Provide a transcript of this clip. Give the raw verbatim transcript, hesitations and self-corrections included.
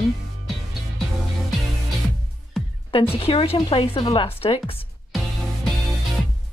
Then secure it in place with elastics.